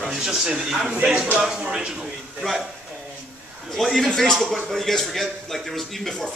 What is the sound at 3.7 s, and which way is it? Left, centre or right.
Speech, centre.